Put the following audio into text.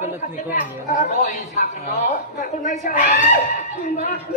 गलत नहीं कहूँ।